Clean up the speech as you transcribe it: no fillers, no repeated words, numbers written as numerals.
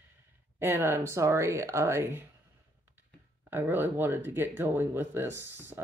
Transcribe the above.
And I'm sorry, I really wanted to get going with this.